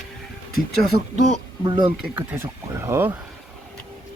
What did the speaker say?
뒷좌석도 물론 깨끗해졌고요.